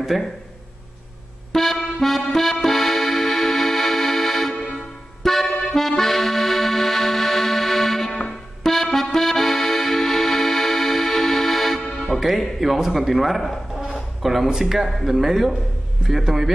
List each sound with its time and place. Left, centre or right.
0.1 s a man's voice: centre
1.5 s music: centre
4.6 s accordion: centre
8.1 s music: left
8.6 s music: centre
12.2 s a man's voice: centre